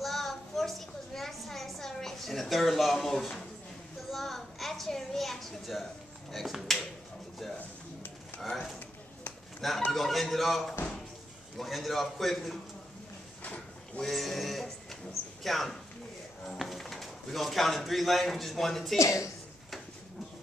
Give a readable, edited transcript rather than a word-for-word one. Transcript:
Law of force equals mass times acceleration. And the third law of motion. The law of action and reaction. Good job. Excellent work. Good job. All right. Now we're gonna end it off. We're gonna end it off quickly with counting. We're gonna count in three languages, 1 to 10.